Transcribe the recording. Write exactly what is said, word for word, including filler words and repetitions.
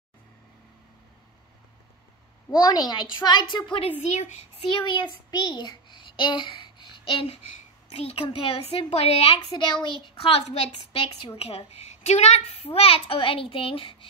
Warning, I tried to put a zero, Sirius B in, in the comparison, but it accidentally caused red specks to occur. Do not fret or anything.